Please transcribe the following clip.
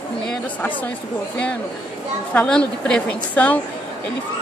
Primeiras ações do governo, falando de prevenção, ele